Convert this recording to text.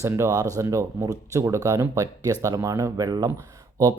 സെൻറ്റോ 6 സെൻറ്റോ മുറിച്ച് കൊടുക്കാനും പറ്റിയ സ്ഥലമാണ്. വെള്ളം.